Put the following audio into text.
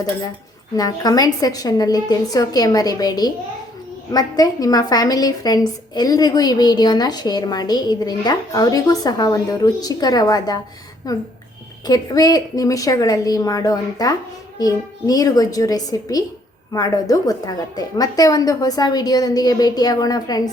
ಅದನ್ನು ಕಮೆಂಟ್ ಸೆಕ್ಷನ್ನಲ್ಲಿ ತಿಳಿಸೋಕೆ ಮರಿಬೇಡಿ. ಮತ್ತು ನಿಮ್ಮ ಫ್ಯಾಮಿಲಿ, ಫ್ರೆಂಡ್ಸ್ ಎಲ್ರಿಗೂ ಈ ವಿಡಿಯೋನ ಶೇರ್ ಮಾಡಿ. ಇದರಿಂದ ಅವರಿಗೂ ಸಹ ಒಂದು ರುಚಿಕರವಾದ, ಕೆಲವೇ ನಿಮಿಷಗಳಲ್ಲಿ ಮಾಡುವಂಥ ಈ ನೀರುಗೊಜ್ಜು ರೆಸಿಪಿ ಮಾಡೋದು ಗೊತ್ತಾಗತ್ತೆ. ಮತ್ತೆ ಒಂದು ಹೊಸ ವಿಡಿಯೋದೊಂದಿಗೆ ಭೇಟಿಯಾಗೋಣ ಫ್ರೆಂಡ್ಸ್.